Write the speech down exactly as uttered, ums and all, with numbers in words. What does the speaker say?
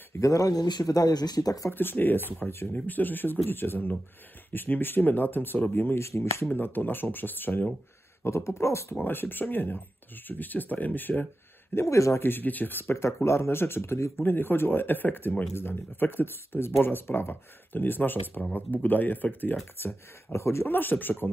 I generalnie mi się wydaje, że jeśli tak faktycznie jest, słuchajcie, myślę, że się zgodzicie ze mną. Jeśli myślimy nad tym, co robimy, jeśli myślimy nad tą naszą przestrzenią, no to po prostu ona się przemienia. To rzeczywiście stajemy się, ja nie mówię, że jakieś, wiecie, spektakularne rzeczy, bo to nie, mówię, nie chodzi o efekty moim zdaniem. Efekty to jest Boża sprawa, to nie jest nasza sprawa. Bóg daje efekty jak chce, ale chodzi o nasze przekonanie.